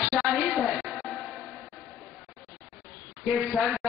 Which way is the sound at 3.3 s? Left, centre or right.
Centre.